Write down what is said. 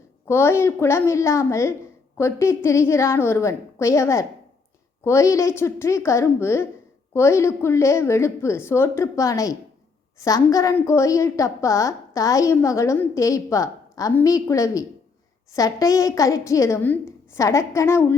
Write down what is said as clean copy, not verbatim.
கோயில் குளம் இல்லாமல் கொட்டித் திரிகிறான் ஒருவன் குயவர். கோயிலைச் சுற்றி கரும்பு, கோயிலுக்குள்ளே வெளுப்பு சோற்றுப்பானை. சங்கரன் கோயில் டப்பா, தாயும் மகளும் தேய்ப்பா. அம்மி குழவி. சட்டையை கழற்றியதும் சடக்கென.